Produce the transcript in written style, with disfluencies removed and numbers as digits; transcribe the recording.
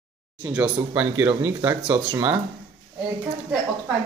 10 osób, pani kierownik, tak? Co otrzyma? Kartę od pani.